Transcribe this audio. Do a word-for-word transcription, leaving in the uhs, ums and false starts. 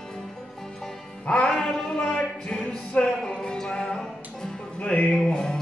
I'd like to settle down, but they won't.